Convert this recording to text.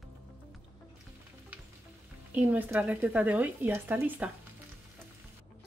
Y nuestra receta de hoy ya está lista.